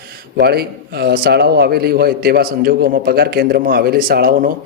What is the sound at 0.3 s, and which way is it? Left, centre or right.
A man's voice, right.